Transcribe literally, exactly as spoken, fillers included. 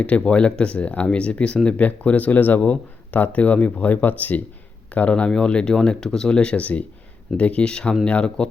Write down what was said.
একটাই ভয় লাগতেছে, আমি যে পিছনে ব্যাক করে চলে যাব তাতেও আমি ভয় পাচ্ছি, কারণ আমি অলরেডি অনেকটুকু চলে এসেছি। দেখি সামনে আর কত।